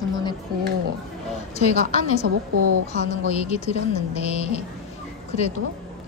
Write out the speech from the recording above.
주문했고 저희가 안에서 먹고 가는 거 얘기 드렸는데 그래도.